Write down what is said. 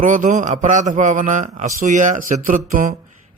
క్రోధం, అపరాధ భావన, అసూయ, శత్రుత్వం.